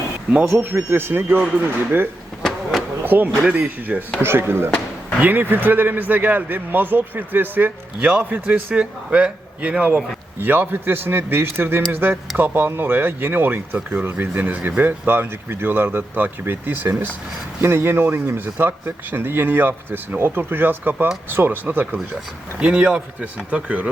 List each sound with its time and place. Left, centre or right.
0.4 s speech: right
4.2 s speech: right
8.7 s a man's voice: centre
22.6 s a man's voice: centre